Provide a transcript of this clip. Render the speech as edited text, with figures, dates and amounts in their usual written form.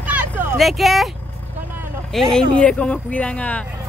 ¿De qué? Ey, mire cómo cuidan a...